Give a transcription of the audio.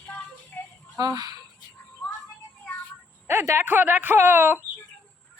এ দেখো দেখো।